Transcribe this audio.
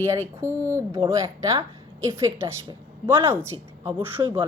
কেরিয়ারে খুব বড় একটা এফেক্ট আসবে। বলা উচিত, অবশ্যই বলা।